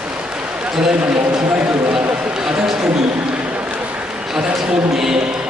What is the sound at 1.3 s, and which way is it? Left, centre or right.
Speech, centre.